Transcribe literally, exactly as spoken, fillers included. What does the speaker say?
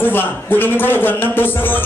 Kuba guno mukolo gwa Nabbosa.